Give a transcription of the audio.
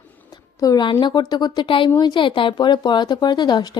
তো রান্না করতে করতে টাইম হয়ে যায়, তারপরে পড়াতে পড়াতে 10টা।